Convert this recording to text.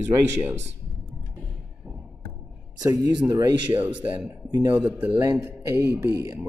Ratios. So using the ratios then, we know that the length AB, and